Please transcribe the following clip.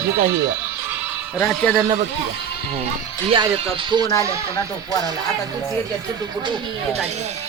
ही काही आहे. रातच्या धरणं बघती. ही आले तर फोन आल्या पुन्हा तो पोराला आता तू येते कुटू कुटू.